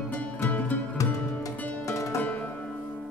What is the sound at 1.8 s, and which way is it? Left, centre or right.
Music, left.